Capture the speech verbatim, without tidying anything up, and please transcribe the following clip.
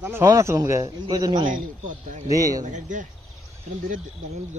সময় নষ্ট কমকে কই তো নিমু। দে।